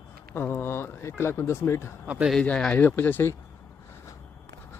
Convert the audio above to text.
1 કલાક 10 મિનિટ આપણે જ્યાં હાઈવે પહોંચ્યા છીએ.